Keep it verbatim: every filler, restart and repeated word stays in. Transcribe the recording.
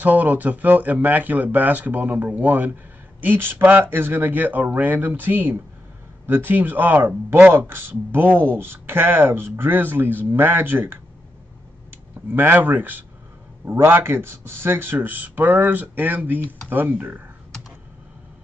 Total to fill Immaculate Basketball number one. Each spot is gonna get a random team. The teams are Bucks, Bulls, Cavs, Grizzlies, Magic, Mavericks, Rockets, Sixers, Spurs, and the Thunder.